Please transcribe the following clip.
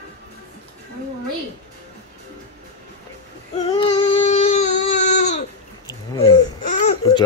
What do you want to eat? Good job.